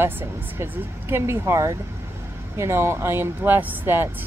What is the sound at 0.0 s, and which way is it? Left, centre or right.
A woman's voice, right.